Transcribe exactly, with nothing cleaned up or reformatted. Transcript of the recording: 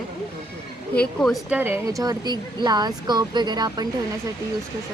हे कोस्टर आहे, ह्याच्यावरती ग्लास, कप वगैरे आपण ठेवण्यासाठी यूज करू शकतो.